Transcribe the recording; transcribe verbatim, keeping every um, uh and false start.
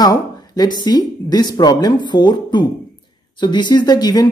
Now let's see this problem four two. So this is the given